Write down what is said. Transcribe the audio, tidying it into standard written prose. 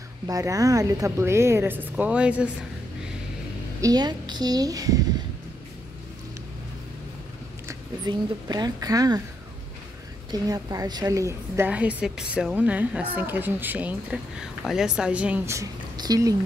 Baralho, tabuleiro, essas coisas. E aqui, vindo pra cá, tem a parte ali da recepção, né? Assim que a gente entra. Olha só, gente, que lindo.